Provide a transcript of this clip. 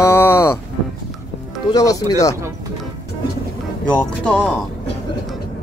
아, 또 잡았습니다. 야, 크다.